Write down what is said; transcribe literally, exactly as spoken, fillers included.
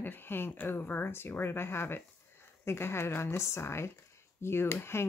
Kind of hang over. Let's see, where did I have it? I think I had it on this side. You hang